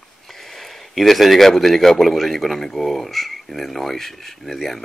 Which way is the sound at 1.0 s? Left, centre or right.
Centre.